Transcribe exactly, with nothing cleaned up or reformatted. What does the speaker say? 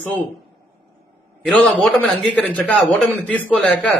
ఈరోజు ఆ ఓటమిని అంగీకరించక, ఆ ఓటమిని తీసుకోలేక.